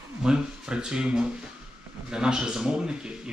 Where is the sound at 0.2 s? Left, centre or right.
Centre.